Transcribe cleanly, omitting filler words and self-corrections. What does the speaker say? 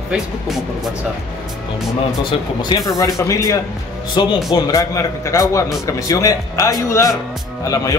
Facebook como por WhatsApp. Como no, entonces, como siempre, Rowdy Familia, somos Von Ragnar Nicaragua. Nuestra misión es ayudar a la mayor